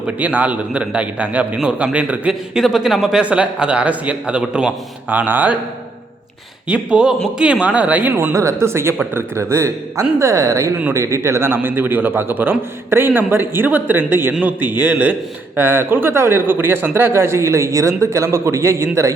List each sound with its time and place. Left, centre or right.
0.2 s a man's voice: centre
6.7 s a man's voice: centre; by 19.1 s right